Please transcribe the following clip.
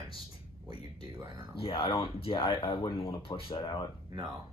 What you do, I don't know. Yeah, I don't. Yeah, I wouldn't want to push that out. No.